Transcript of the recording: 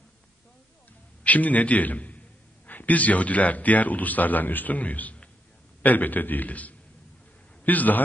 Şimdi ne diyelim? Biz Yahudiler diğer uluslardan üstün müyüz? Elbette değiliz. Biz daha